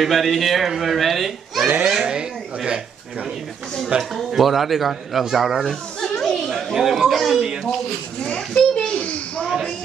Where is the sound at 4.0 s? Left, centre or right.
Centre.